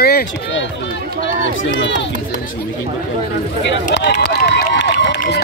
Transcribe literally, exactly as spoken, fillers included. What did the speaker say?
She call for it. I'm still not fucking Frenchy, making go call for it.